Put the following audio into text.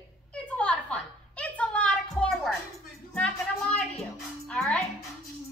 It's a lot of fun. It's a lot of core work. Not gonna lie to you, all right?